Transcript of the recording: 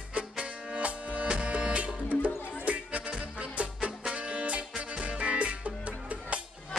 (no speech)